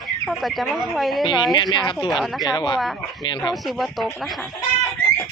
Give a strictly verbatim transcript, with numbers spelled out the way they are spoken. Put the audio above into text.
เราก็จะมาค่อย นี่ ลอย แม่นแม่นครับ ขาเพิ่นเอานะคะ เพราะว่า แม่นครับ เราสิบ่ตกนะคะ